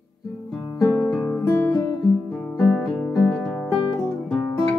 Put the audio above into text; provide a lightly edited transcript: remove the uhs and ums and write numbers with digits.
(no speech)